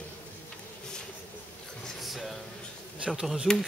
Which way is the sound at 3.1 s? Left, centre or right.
Centre.